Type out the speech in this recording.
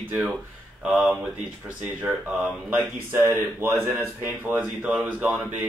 Do with each procedure. Like you said, it wasn't as painful as you thought it was going to be.